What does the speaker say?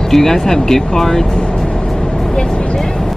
Do you guys have gift cards? Yes, we do.